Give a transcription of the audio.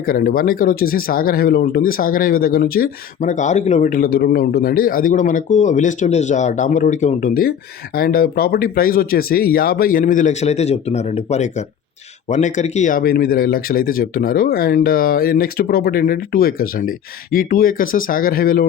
Acre అండి. 1 acre వచ్చేసి సాగర్ హైవేలో ఉంటుంది. సాగర్ హైవే దగ్గర నుంచి మనకు 6 కిలోమీటర్ల దూరంలో ఉంటుందండి. అది కూడా మనకు village to village డాంబర్ రోడ్కే ఉంటుంది. And property price వచ్చేసి 58 లక్షలు అయితే చెప్తున్నారండి per acre. 1 ఎకర్కి 58 లక్షలు అయితే చెప్తున్నారు. And next property ఏంటంటే 2 ఎకర్స్ అండి. ఈ 2 ఎకర్స్ సాగర్ హైవేలో.